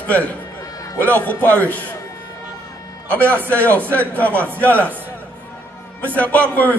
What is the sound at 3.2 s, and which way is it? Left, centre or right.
Speech, right.